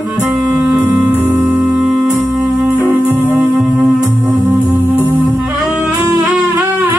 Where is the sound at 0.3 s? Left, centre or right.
Centre.